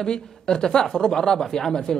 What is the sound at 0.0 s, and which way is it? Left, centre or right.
A man's voice, centre.